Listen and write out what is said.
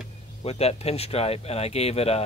with that pinstripe, and I gave it a